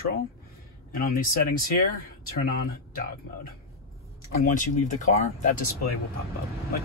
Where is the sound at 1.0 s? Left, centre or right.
Left.